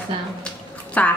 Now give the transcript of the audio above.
Sa.